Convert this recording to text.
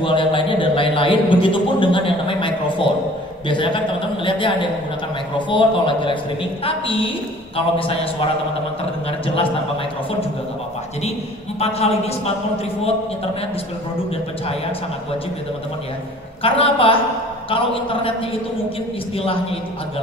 Jual yang lainnya dan lain-lain. Begitupun dengan yang namanya mikrofon. Biasanya kan teman-teman melihat ya ada yang menggunakan mikrofon kalau lagi live streaming, tapi kalau misalnya suara teman-teman terdengar jelas tanpa mikrofon juga nggak apa-apa. Jadi empat hal ini, smartphone, tripod, internet, display produk, dan pencahayaan sangat wajib ya teman-teman ya. Karena apa? Kalau internetnya itu mungkin istilahnya itu agak